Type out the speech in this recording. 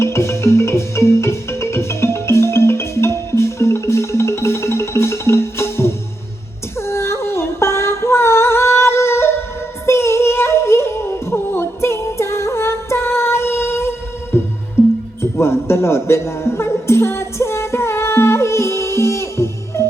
ช่างปากหวาน เสียยิ่งพูดจริงจากใจ หวานตลอดเวลา มันจะเชื่อได้